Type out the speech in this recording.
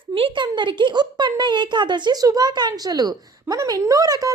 మీకందరికీ ఉత్పన్న ఏకాదశి శుభాకాంక్షలు. మనం ఎన్నో రకాల